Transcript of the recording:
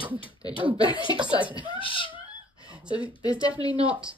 Don't you're very excited. So there's definitely not.